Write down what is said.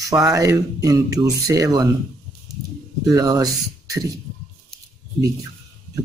5 into 7 plus 3 b cube.